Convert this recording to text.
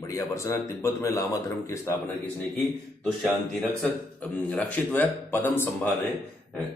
बढ़िया प्रश्न है। तिब्बत में लामा धर्म की स्थापना किसने की? तो शांति रक्षित व पद्म संभा ने।